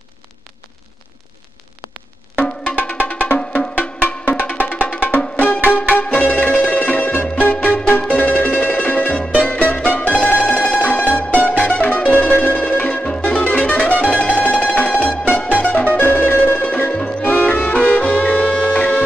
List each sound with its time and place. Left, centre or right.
2.3 s music: left